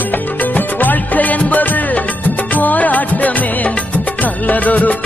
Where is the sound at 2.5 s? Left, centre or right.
Left.